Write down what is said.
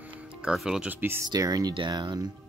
Garfield will just be staring you down.